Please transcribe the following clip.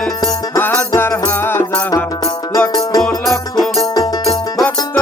হাজার হাজার লক্ষ লক্ষ ভক্ত।